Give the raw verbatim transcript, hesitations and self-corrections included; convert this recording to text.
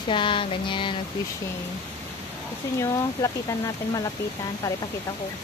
Siya, ganyan, mag-fishing. Gusto nyo, lapitan natin, malapitan, para ipakita ko.